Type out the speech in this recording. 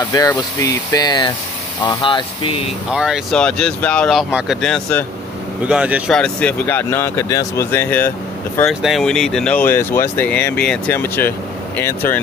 Variable speed fans on high speed. All right, so I just valved off my condenser. We're gonna just try to see if we got non-condensables in here. The first thing we need to know is what's the ambient temperature entering